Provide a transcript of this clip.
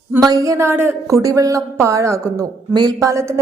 മയ്യനാട് കുടിവെള്ളം പാഴാകുന്നു. മേൽപ്പാലത്തിന്